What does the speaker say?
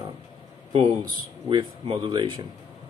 pulse width modulation.